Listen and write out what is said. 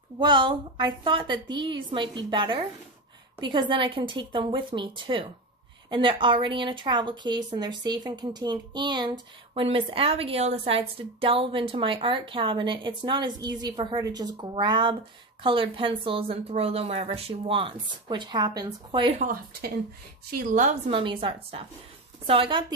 Well, I thought that these might be better because then I can take them with me too. And they're already in a travel case and they're safe and contained. And when Miss Abbigale decides to delve into my art cabinet, it's not as easy for her to just grab colored pencils and throw them wherever she wants, which happens quite often. She loves Mummy's art stuff. So I got